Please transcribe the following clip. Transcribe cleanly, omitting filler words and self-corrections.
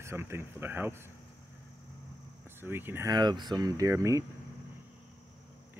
Something for the house. So we can have some deer meat.